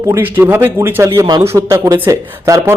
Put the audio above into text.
Police যেভাবে গুলি চালিয়ে মানুষ হত্যা করেছে, তারপর।